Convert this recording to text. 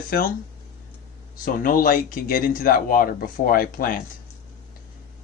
Film, so no light can get into that water before I plant.